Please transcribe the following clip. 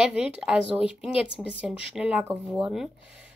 Levelt, also ich bin jetzt ein bisschen schneller geworden.